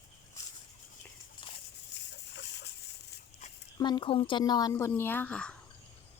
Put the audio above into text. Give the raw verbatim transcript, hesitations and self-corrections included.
มันคงจะนอนบนเนี้ยค่ะ